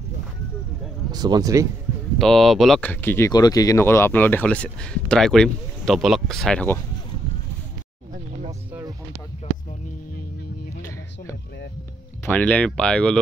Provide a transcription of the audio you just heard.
সোৱণশিৰি। তো ব'লক, কি কি কৰোঁ, কি কি নকৰোঁ, আপোনালোকক দেখাবলৈ ট্ৰাই কৰিম। তো ব'লক, চাই থাকোঁ। ফাইনেলি আমি পাই গ'লোঁ।